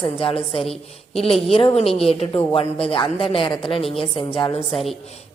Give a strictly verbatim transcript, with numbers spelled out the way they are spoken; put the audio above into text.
செஞ்சாலும் சரி, இல்லை இரவு நீங்கள் எட்டு டு ஒன்பது அந்த நேரத்தில் நீங்கள் செஞ்சாலும் சரி.